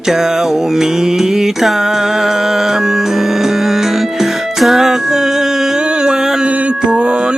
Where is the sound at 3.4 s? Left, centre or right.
Centre.